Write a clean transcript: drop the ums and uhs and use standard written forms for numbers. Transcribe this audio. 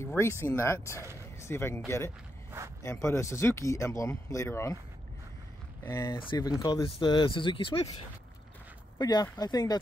Erasing that, see if I can get it, and put a Suzuki emblem later on, and see if we can call this the Suzuki Swift. But yeah, I think that's